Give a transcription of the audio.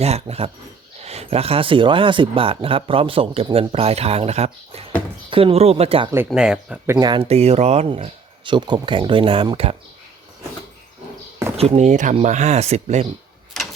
ยากนะครับ ราคา 450 บาทนะครับ พร้อมส่งเก็บเงินปลายทางนะครับ ขึ้นรูปมาจากเหล็กแหนบเป็นงานตีร้อนชุบคมแข็งด้วยน้ำครับ ชุดนี้ทำมา 50 เล่ม